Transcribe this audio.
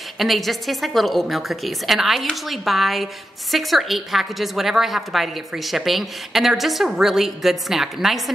And they just taste like little oatmeal cookies. And I usually buy 6 or 8 packages, whatever I have to buy to get free shipping. And they're just a really good snack. Nice and